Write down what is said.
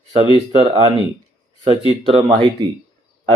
सविस्तर आणि सचित्र माहिती.